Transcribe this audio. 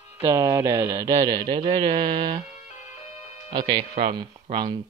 Da da da da da da da da. Okay, wrong.